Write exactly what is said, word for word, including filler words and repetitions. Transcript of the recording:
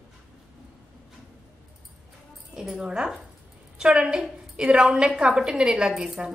ఇది కూడా చూడండి, ఇది రౌండ్ నెక్ కాబట్టి నేను ఇలా గీసాను.